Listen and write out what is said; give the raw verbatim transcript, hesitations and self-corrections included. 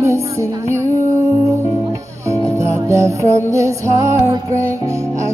Missing you. I thought that from this heartbreak I